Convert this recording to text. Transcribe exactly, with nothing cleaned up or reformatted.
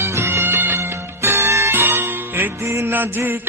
এদিন আজি।